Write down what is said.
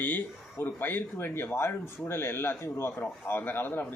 ஒரு பயிருக்கு வேண்டிய வாழும் சூழலை எல்லாத்தையும் உருவாக்குறோம். அந்த காலத்தில் அப்படி.